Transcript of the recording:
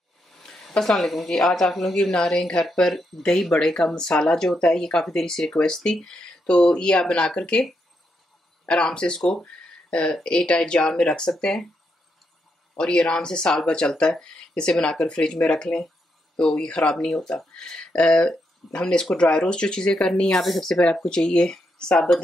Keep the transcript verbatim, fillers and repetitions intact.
अस्सलाम वालेकुम जी, आज आप लोगों की बना रहे हैं घर पर दही बड़े का मसाला जो होता है, ये काफ़ी देरी से रिक्वेस्ट थी, तो ये आप बना करके आराम से इसको air tight jar में रख सकते हैं और ये आराम से साल भर चलता है। इसे बनाकर फ्रिज में रख लें तो ये ख़राब नहीं होता। आ, हमने इसको ड्राई रोस्ट जो चीज़ें करनी है यहाँ पे, सबसे पहले आपको चाहिए साबुत।